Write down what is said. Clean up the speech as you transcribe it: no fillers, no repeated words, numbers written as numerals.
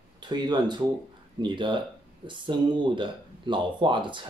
推断出你的生物的老化的程。